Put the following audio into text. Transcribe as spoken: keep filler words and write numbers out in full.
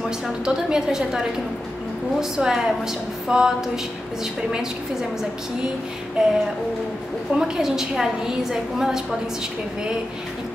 Mostrando toda a minha trajetória aqui no, no curso, é, mostrando fotos, os experimentos que fizemos aqui, é, o, o como que a gente realiza e como elas podem se inscrever e